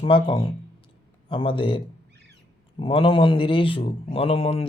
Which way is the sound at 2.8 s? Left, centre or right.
Left.